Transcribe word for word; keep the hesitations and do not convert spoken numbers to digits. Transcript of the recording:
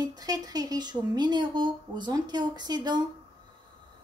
Très très riche aux minéraux, aux antioxydants.